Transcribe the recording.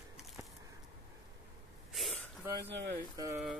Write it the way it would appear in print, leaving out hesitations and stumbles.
By the way,